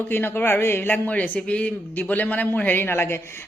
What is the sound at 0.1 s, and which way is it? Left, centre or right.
Speech, left.